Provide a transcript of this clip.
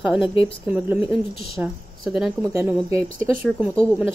Kaon na grapes kay maglamion jud siya. So ganahan ko magtanom og grapes. Di ko sure kung motubo man na.